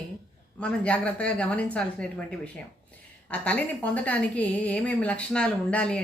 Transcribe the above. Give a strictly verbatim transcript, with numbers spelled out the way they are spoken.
మనం జాగ్రత్తగా గమనించాల్సినటువంటి విషయం. ఆ తల్లిని పొందటానికి ఏమేమి లక్షణాలు ఉండాలి?